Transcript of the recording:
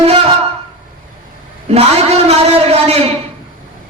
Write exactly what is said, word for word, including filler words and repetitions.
నాయకులు మారారు కానీ.